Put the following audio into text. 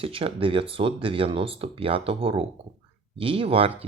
1995 року. Її вартість.